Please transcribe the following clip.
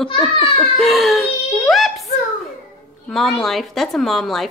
Whoops! Mom life. That's a mom life.